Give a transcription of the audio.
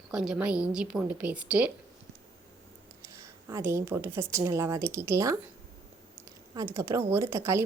கொஞ்சமாக இஞ்சி பூண்டு பேஸ்ட்டு அதையும் போட்டு ஃபஸ்ட்டு நல்லா வதக்கிக்கலாம். அதுக்கப்புறம் ஒரு தக்காளி.